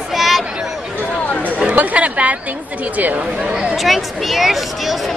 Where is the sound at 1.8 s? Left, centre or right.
Right.